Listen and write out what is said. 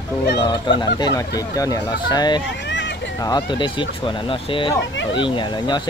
Cô là cho nằm đây nó chỉ cho nè là xe ở từ đây xí chuột là nó sẽ ở in nhà là nhau.